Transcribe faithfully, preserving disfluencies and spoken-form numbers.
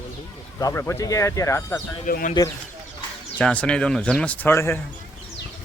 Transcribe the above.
તો આપણે પહોંચી ગયા અત્યારે હાથલા શનિદેવ મંદિર, જ્યાં શનિદેવનું જન્મસ્થળ છે.